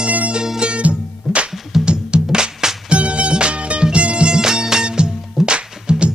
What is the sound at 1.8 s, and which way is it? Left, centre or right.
Music, right.